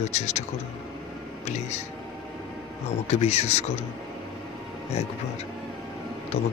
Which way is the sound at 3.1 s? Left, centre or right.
Left.